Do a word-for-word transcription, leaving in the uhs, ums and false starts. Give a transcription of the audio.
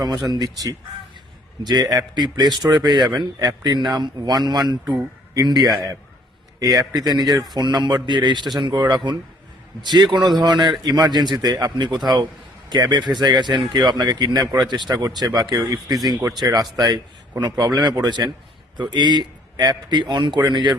Information দিচ্ছি যে অ্যাপটি প্লে স্টোরে পেয়ে যাবেন। অ্যাপটির নাম one one two India app. এই অ্যাপটিতে নিজের ফোন নম্বর দিয়ে রেজিস্ট্রেশন করে রাখুন। যে কোনো ধরনের ইমার্জেন্সিতে আপনি কোথাও ক্যাবে ফেসে গেছেন, কেউ আপনাকে কিডন্যাপ করার চেষ্টা করছে বা কেউ ইভটিজিং করছে, রাস্তায় কোনো প্রবলেমে পড়েছেন, তো এই অ্যাপটি অন করে নিজের।